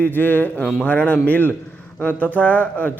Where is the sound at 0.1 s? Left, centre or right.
Left.